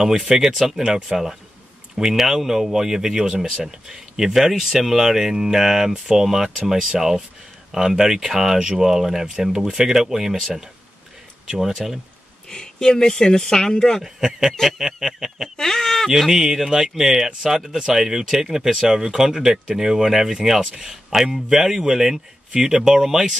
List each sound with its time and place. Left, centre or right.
0.0 s speech: centre
12.4 s speech: centre
14.0 s speech: centre
15.5 s speech: centre
16.1 s speech: centre